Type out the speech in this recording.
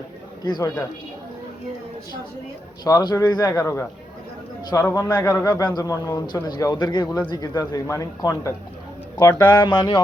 কি ছয়টা? সরাসরি হয়েছে 11 গা, স্বরবর্ণ 11 গা, ব্যঞ্জন বর্ণ 39 গা। ওদেরকে এগুলো জিজ্ঞেস আছে, মানে কন্টাক্ট কটা মানে।